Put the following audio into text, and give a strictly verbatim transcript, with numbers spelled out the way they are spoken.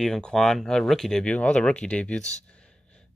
Steven Kwan, another rookie debut. All the rookie debuts.